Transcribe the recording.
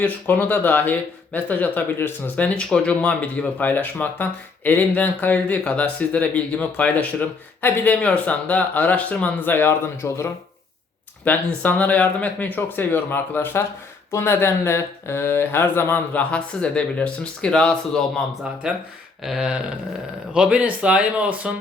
Bir konuda dahi mesaj atabilirsiniz. Ben hiç gocunmam bilgimi paylaşmaktan. Elimden geldiği kadar sizlere bilgimi paylaşırım. Ha bilemiyorsam da araştırmanıza yardımcı olurum. Ben insanlara yardım etmeyi çok seviyorum arkadaşlar. Bu nedenle her zaman rahatsız edebilirsiniz ki rahatsız olmam zaten. Hobiniz daim olsun.